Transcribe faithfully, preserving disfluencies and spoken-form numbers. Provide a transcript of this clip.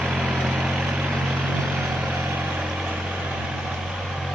(no speech)